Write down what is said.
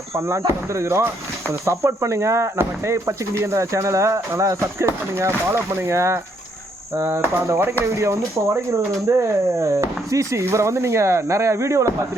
பண்ணலான்ட்டு வந்திருக்கிறோம். கொஞ்சம் சப்போர்ட் பண்ணுங்கள். நம்ம டே பச்சைக்கிளி என்ற சேனலை நல்லா சப்ஸ்கிரைப் பண்ணுங்கள், ஃபாலோ பண்ணுங்கள். இப்போ அந்த உடைக்கிற வீடியோ வந்து இப்போ உடைக்கிறது வந்து சிசி. இவரை வந்து நீங்கள் நிறையா வீடியோவில் பார்த்துருப்பீங்க.